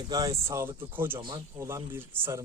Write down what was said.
Gayet sağlıklı, kocaman olan bir sarımsak.